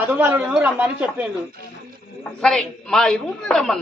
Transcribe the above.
మధువలును రమ్మని చెప్పిండు. సరే, మా ఇరువురిని రమ్మన్నా.